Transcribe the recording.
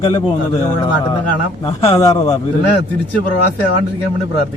പോകുന്നത്. നാട്ടിൽ നിന്ന് കാണാം. അതാ. പിന്നെ തിരിച്ച് പ്രവാസി ആവാണ്ടിരിക്കാൻ വേണ്ടി പ്രാർത്ഥിക്കാം.